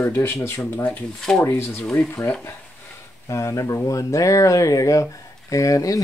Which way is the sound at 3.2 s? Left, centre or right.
Left.